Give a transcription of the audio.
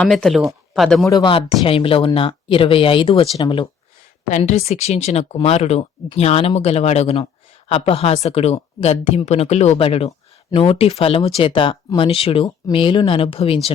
సామెతలు 13వ అధ్యాయంలో ఉన్న 25 వచనములు. తండ్రి శిక్షించిన కుమారుడు జ్ఞానము గలవాడగును, అపహాసకుడు గద్దింపునకు లోబడడు. నోటి ఫలము చేత మనుష్యుడు మేలుననుభవించును.